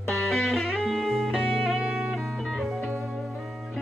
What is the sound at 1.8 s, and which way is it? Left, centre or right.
Music, centre.